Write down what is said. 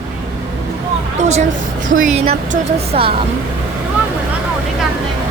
ตู้ชั้น3นะตู้ชั้น3 ว่าเหมือนเราออกด้วยกันเลย